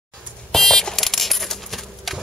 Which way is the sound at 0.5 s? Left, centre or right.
Centre.